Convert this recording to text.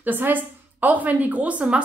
Das heißt, auch wenn die große Masse